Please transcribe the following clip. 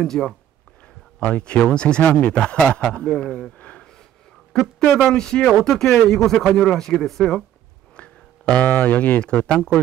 지요? 아, 이 기억은 생생합니다. 네. 그때 당시에 어떻게 이곳에 관여를 하시게 됐어요? 아, 여기 그 땅굴.